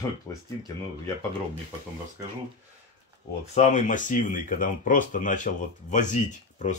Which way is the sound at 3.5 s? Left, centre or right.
Left.